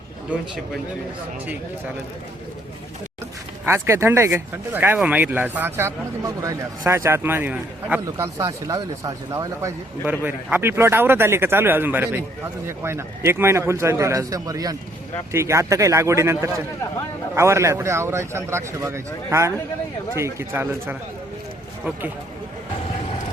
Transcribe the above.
225. ठीक आहे, चालेल. आज काय थंड आहे काय? काय भाव मागितला आज? 6च्या आतमध्ये मागू राहिले आज. 6च्या आतमध्ये. काय म्हणलो, काल 600 लावले, 600 लावायला पाहिजे. बरोबर आहे. आपली प्लॉट आवरत आली का चालू आहे अजून बरोबर? नाही, अजून एक महिना. एक महिना फुल चालतील अजून. December end. ठीक आहे. आता काही लागवडीनंतरच्या आवरल्या आता? एवढे आवरायचे आणि द्राक्ष बघायचे. हा ना, ठीक आहे, चालेल, चला, ओके.